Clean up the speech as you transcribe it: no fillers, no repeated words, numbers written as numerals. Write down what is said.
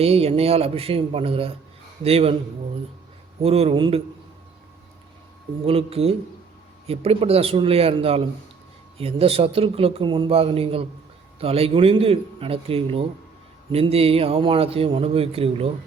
எண்ணெயால் அபிஷேகம் பண்ணுகிற தேவன் ஒருவர் உண்டு. உங்களுக்கு எப்படிப்பட்ட சூழ்நிலையாக இருந்தாலும், எந்த சத்துருக்களுக்கு முன்பாக நீங்கள் தலைகுனிந்து நடக்கிறீர்களோ, நிந்தையையும் அவமானத்தையும் அனுபவிக்கிறீர்களோ.